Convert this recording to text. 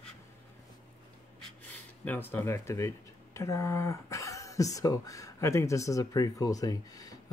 Now it's not activated. Ta-da! So I think this is a pretty cool thing.